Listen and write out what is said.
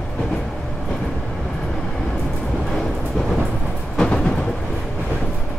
(no speech)